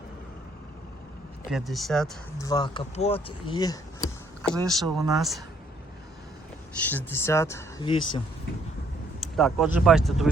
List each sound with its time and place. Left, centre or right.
1.5 s speech: centre
2.4 s speech: centre
4.4 s speech: centre
6.7 s speech: centre
9.2 s speech: centre